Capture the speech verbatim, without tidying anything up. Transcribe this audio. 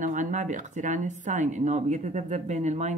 نوعا ما باقتران ال sine، انه بيتذبذب بين ال minus.